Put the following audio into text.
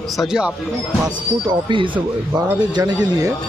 Sir जी, आपका passport office Bangladesh जाने के लिए।